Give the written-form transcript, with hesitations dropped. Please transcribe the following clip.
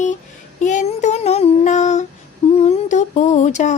ఎందునున్నా ముందు పూజ.